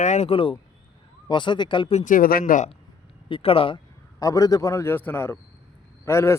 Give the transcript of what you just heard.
ప్రయాణికులు వసతి కల్పించే విధంగా ఇక్కడ అభివృద్ధి పనులు చేస్తున్నారు రైల్వే.